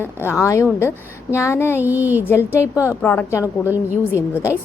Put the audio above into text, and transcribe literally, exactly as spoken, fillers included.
ആയതുകൊണ്ട് ഞാൻ ഈ ജെൽ ടൈപ്പ് പ്രോഡക്റ്റാണ് കൂടുതലും യൂസ് ചെയ്യുന്നത് ഗൈസ്.